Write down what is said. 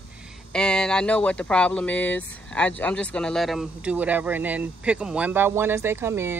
And I know what the problem is. I'm just gonna let them do whatever and then pick them one by one as they come in.